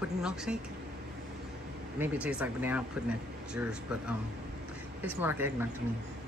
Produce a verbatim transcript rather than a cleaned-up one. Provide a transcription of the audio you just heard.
Pudding milkshake. Maybe it tastes like banana pudding at yours, but um, it tastes more like eggnog to me.